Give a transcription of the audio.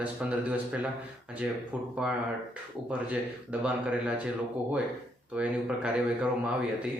10-15 દિવસ પહેલાં જે ફૂટપાથ ઉપર જે દબાણ કરેલા જે લોકો હોય તો એની ઉપર કાર્યવાહી કરવામાં આવી હતી.